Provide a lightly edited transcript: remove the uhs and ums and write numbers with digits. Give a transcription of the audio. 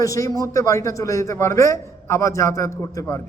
সেই মুহূর্তে বাড়িটা চলে যেতে পারবে, আবার যাতায়াত করতে পারবে।